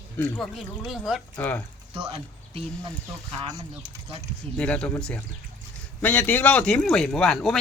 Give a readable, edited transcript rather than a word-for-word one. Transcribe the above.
ลวกนี่รู้เรื่องเฮ็ด เออ ตัวอันตีนมันตัวขามันก็สิ นี่แหละตัวมันเสียบนะแม่ยายติ๊กเราถิ่มไว้เมื่อวานโอ้แม่